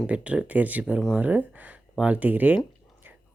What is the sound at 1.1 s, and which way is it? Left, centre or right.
Speech, right.